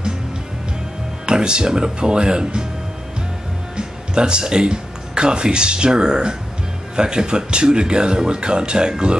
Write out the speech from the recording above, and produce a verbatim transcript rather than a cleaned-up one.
Let me see, I'm gonna pull in. That's a coffee stirrer. In fact, I put two together with contact glue.